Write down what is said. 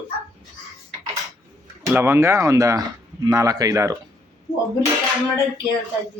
ಲವಂಗ ಒಂದು ನಾಲ್ಕೈದಾರು. ಒಬ್ರಿಗೆ ಮಾಡೋದು ಕೇಳ್ತಾ ಇದ್ದೀನಿ.